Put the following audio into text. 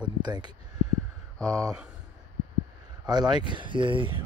Wouldn't think. I like the